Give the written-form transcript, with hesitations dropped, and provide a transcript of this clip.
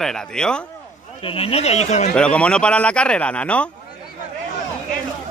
Carrera, tío. Pero no hay nadie allí con Pero como no paran la carrera, ¿no?